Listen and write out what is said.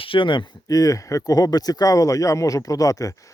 Лощини. І кого би цікавило, я можу продати.